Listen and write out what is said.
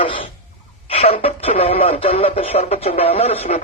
সর্বোচ্চ মেহমান, জান্নাতের সর্বোচ্চ মেহমান হিসেবে।